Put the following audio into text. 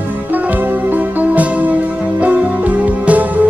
(no speech)